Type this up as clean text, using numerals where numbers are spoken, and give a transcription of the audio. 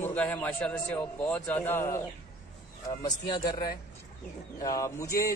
मुर्गा है माशाल्लाह से और बहुत ज़्यादा मस्तियाँ कर रहा है। मुझे।